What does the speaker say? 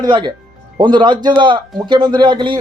ಮಾಡಿದಾಗೆ ಒಂದು ರಾಜ್ಯದ ಮುಖ್ಯಮಂತ್ರಿ ಆಗಲಿ.